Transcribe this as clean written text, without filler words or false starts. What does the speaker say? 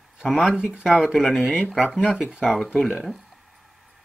සමාධි ශික්ෂාව තුළ නෙවෙයි ප්‍රඥා ශික්ෂාව තුළ.